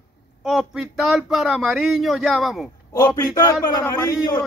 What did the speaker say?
Hospital para Mariño, ya vamos. Hospital para Mariño.